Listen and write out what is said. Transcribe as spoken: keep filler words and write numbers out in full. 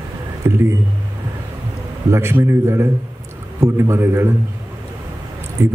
ಇಲ್ಲಿ ಲಕ್ಷ್ಮೀನೂ ಇದ್ದಾಳೆ, ಪೂರ್ಣಿಮಾನೂ ಇದ್ದಾಳೆ.